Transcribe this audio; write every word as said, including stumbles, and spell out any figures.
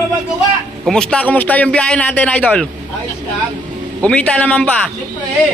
Magawa! Kumusta, kumusta yung biyahe natin, idol? Ayos lang. Kumita naman ba? Siyempre.